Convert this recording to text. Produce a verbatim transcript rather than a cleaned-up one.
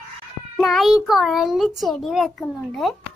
ഞാൻ ഈ കുഴലിൽ ചെടി വെക്കുന്നുണ്ട്.